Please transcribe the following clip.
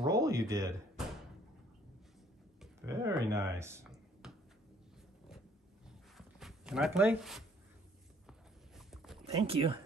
Roll you did. Very nice. Can I play? Thank you.